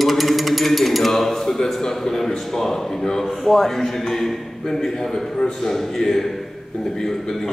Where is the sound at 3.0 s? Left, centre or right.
Centre.